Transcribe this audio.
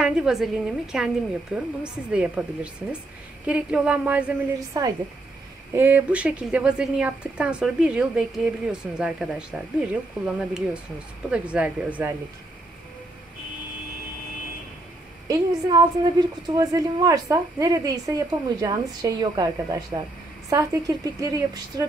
Kendi vazelinimi kendim yapıyorum. Bunu siz de yapabilirsiniz. Gerekli olan malzemeleri saydık. Bu şekilde vazelini yaptıktan sonra bir yıl bekleyebiliyorsunuz arkadaşlar. Bir yıl kullanabiliyorsunuz. Bu da güzel bir özellik. Elinizin altında bir kutu vazelin varsa neredeyse yapamayacağınız şey yok arkadaşlar. Sahte kirpikleri yapıştırabilirsiniz.